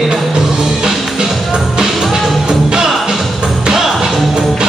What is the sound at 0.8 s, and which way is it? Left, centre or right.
Music, right.